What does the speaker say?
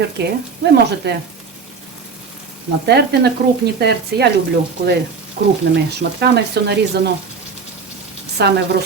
Огірки ви можете натерти на крупній терці. Я люблю, коли крупними шматками все нарізано саме в.